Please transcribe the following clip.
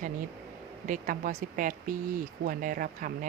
ชนิด เด็กต่ำกว่า 18 ปีควรได้รับคำแนะ